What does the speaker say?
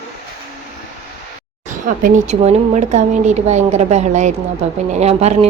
അപ്പം നിച്ചുമോനും ഉമ്മ എടുക്കാൻ വേണ്ടിയിട്ട് ഭയങ്കര ബഹളമായിരുന്നു. അപ്പോൾ പിന്നെ ഞാൻ പറഞ്ഞു